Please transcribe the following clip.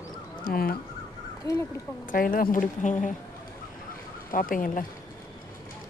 ஆமாம். கையில் பிடிப்பாங்க. கையில் தான் பிடிப்பாங்க. பார்ப்பீங்கல்ல.